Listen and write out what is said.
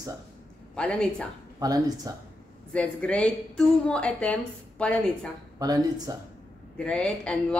Palyanytsia. Palyanytsia. That's great. Two more attempts. Palyanytsia. Palyanytsia. Great. And